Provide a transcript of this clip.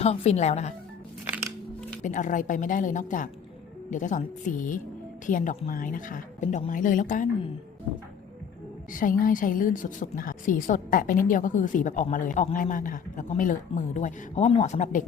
ฟินแล้วนะคะ เป็นอะไรไปไม่ได้เลยนอกจาก เดี๋ยวจะสอนสีเทียนดอกไม้นะคะ เป็นดอกไม้เลยแล้วกัน ใช้ง่ายใช้ลื่นสุดๆนะคะ สีสดแตะไปนิดเดียวก็คือสีแบบออกมาเลยออกง่ายมากนะคะ แล้วก็ไม่เลอะมือด้วย เพราะว่ามันเหมาะสำหรับเด็ก